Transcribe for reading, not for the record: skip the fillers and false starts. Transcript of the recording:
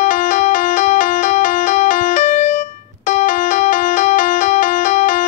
(no speech)